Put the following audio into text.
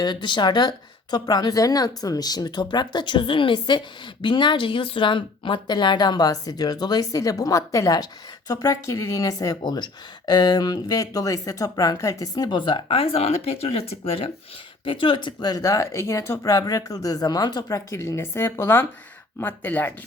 Dışarıda toprağın üzerine atılmış. Şimdi toprakta çözülmesi binlerce yıl süren maddelerden bahsediyoruz. Dolayısıyla bu maddeler toprak kirliliğine sebep olur. Ve dolayısıyla toprağın kalitesini bozar. Aynı zamanda petrol atıkları. Petrol atıkları da yine toprağa bırakıldığı zaman toprak kirliliğine sebep olan maddelerdir.